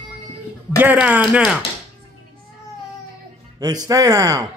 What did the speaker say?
Get down now. And stay down.